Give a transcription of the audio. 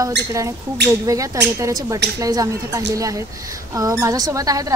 आहोत इकडे आणि खूप वेगवेगळ्या तऱ्हेतऱ्हेचे बटरफ्लाईज आम्ही इथे पाहिलेले आहेत. माझ्यासोबत आहेत.